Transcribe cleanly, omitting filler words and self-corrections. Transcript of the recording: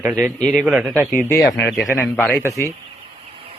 এই রেগুলেটরটা কি দিয়ে আপনারা দেখেন, আমি বাড়াইতাছি।